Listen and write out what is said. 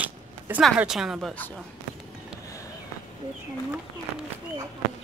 It's not her channel, but still.